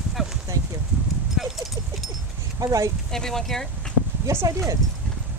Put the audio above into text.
Out. Thank you. All right. Anybody want carrot? Yes, I did.